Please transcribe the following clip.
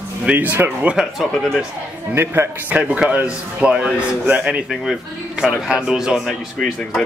These are top of the list. Knipex cable cutters, pliers, anything with kind of handles on that you squeeze things with.